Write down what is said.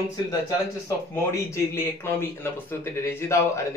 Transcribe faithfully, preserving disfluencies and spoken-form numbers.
The Challenges of Modi Jaitley Economy എന്ന പുസ്തകത്തിന്റെ രചയിതാവ് ആരെന്ന്?